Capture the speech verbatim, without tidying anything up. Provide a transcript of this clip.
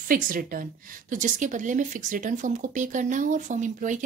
Fix return. तो जिसके बदले में fix return firm को पे करना है और फर्म एम्प्लॉय के।